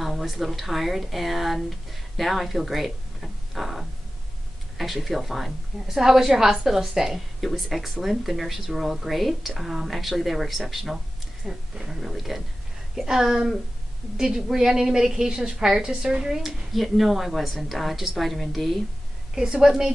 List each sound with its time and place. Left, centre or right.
0.0 s a woman's voice: centre
19.3 s a woman's voice: centre